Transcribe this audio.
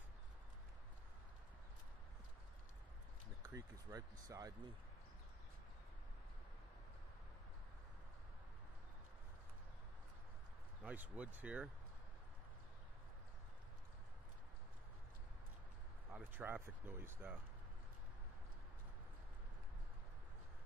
And the creek is right beside me. Nice woods here. A lot of traffic noise though.